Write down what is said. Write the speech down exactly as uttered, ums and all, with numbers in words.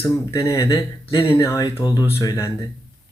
Deneye de Lenin'e ait olduğu söylendi.